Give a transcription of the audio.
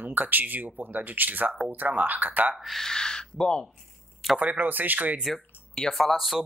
Nunca tive oportunidade de utilizar outra marca, tá? Bom, eu falei para vocês que eu ia falar sobre